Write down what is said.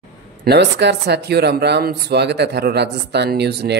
नमस्कार साथियों, राम राम। स्वागत है थारो राजस्थान न्यूज।